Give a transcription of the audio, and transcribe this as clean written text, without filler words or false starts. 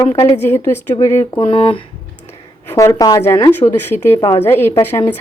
গরমকালে যেহেতু স্ট্রবেরির কোনো ফল পাওয়া যায় না, শুধু শীতেই পাওয়া যায়। এই পাশে আমি